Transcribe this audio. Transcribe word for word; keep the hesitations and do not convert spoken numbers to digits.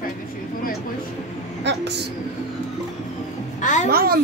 Trying to choose. What do I push? X. I Mom.